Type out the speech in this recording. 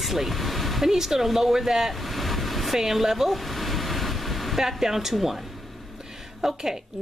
Sleep. And he's going to lower that fan level back down to 1. Okay.